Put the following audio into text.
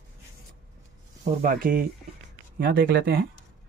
और बाकी यहाँ देख लेते हैं।